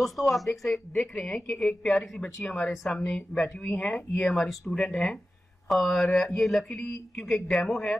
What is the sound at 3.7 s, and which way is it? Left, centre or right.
A man's voice, centre.